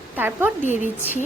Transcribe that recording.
তারপর দিয়ে দিচ্ছি।